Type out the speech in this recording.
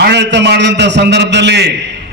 ಆಡಳಿತ ಮಾಡಿದಂಥ ಸಂದರ್ಭದಲ್ಲಿ.